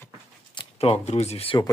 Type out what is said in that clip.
Так, друзі, все.